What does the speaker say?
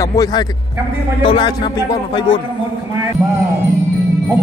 11ខែតុលាឆ្នាំ2024។ បាទ។